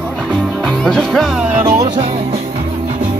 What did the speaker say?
Just crying all the time.